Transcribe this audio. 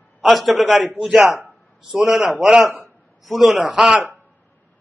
અષ્ટ પ્રકારની પૂજા, સોનાના વરખ, ફૂલોના હાર.